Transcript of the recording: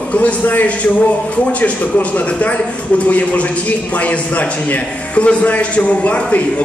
Коли знаєш, чого хочеш, то кожна деталь у твоєму житті має значення. Коли знаєш, чого вартий,